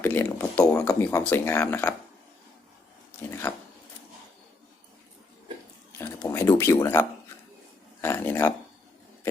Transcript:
เป็นเหรียญหลวงพ่อโตแล้วก็มีความสวยงามนะครับ นี่นะครับ เดี๋ยวผมให้ดูผิวนะครับ นี่นะครับ